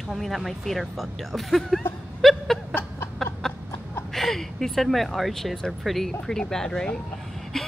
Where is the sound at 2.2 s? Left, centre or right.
Centre.